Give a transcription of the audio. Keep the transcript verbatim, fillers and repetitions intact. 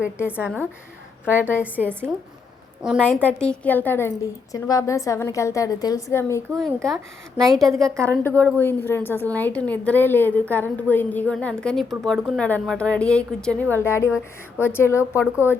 పెట్టేశాను fried rice చేసి. Nine థర్టీకి వెళ్తాడండి చిన్నబాబు, సెవెన్కి వెళ్తాడు తెలుసుగా మీకు. ఇంకా నైట్ అదిగా కరెంటు కూడా పోయింది ఫ్రెండ్స్, అసలు నైట్ నిద్రే లేదు, కరెంటు పోయింది ఇగోండి. అందుకని ఇప్పుడు పడుకున్నాడు అనమాట, రెడీ అయ్యి కూర్చొని వాళ్ళ డాడీ వచ్చేలో పడుకో.